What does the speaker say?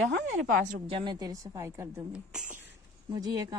हाँ मेरे पास रुक जा, मैं तेरी सफाई कर दूंगी। मुझे ये काम।